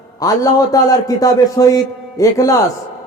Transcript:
আল্লাহ তাআলার কিতাবের সহিত এখলাস।